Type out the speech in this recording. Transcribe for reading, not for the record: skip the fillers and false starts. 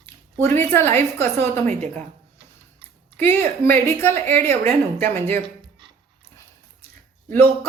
पूर्वीचं लाईफ कसं होतं माहिती आहे का, की मेडिकल एड एवढ्या नव्हत्या, म्हणजे लोक.